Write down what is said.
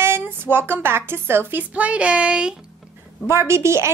Welcome back to Sophie's Playday. Barbie Bee.